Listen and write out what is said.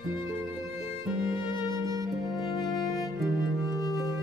(no speech)